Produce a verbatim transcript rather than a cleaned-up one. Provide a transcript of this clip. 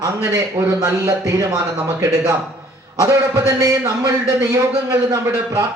അങ്ങനെ ഒരു നല്ല തീരുമാനം നമുക്കെടുക്കാം. അതോടൊപ്പം തന്നെ നമ്മളുടെ നിയോഗങ്ങൾ, നമ്മുടെ പ്രാർത്ഥന.